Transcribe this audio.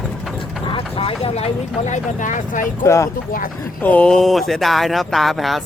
หาขายอะไรวิ่งมาไล่มานาใส่โก้ทุกวัน โอ้เสียดายนะครับ ตามไปหา